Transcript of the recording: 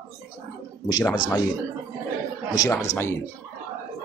مشير أحمد إسماعيل. مشير أحمد إسماعيل.